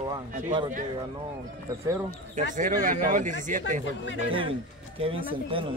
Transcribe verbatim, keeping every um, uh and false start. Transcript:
Sí, porque ganó tercero. Tercero ganó el diecisiete. Kevin, Kevin Centeno.